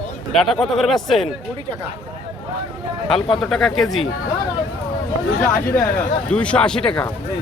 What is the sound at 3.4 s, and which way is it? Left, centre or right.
Speech, centre.